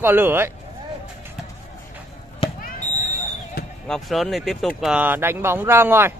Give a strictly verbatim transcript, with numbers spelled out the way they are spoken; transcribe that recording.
Có lửa ấy. Ngọc Sơn thì tiếp tục đánh bóng ra ngoài.